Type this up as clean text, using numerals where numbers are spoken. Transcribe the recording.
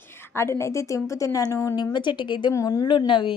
వాటినైతే తెంపుతున్నాను. నిమ్మ చెట్టుకి అయితే ముళ్ళు ఉన్నవి.